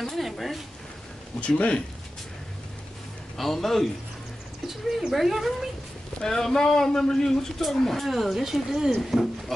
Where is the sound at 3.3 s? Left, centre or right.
Centre.